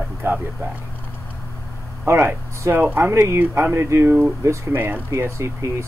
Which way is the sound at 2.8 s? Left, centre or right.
Right.